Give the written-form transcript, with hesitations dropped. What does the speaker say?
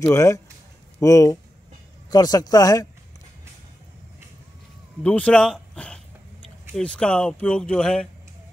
जो है वो कर सकता है। दूसरा इसका उपयोग जो है।